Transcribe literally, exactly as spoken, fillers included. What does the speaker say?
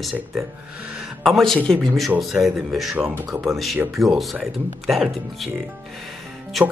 De. Ama çekebilmiş olsaydım ve şu an bu kapanışı yapıyor olsaydım derdim ki çok